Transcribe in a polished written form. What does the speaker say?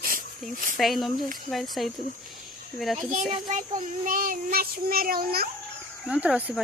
Tenho fé em nome de Jesus que vai sair tudo, que vai dar tudo certo. A gente não vai comer marshmallow, não? Não trouxe.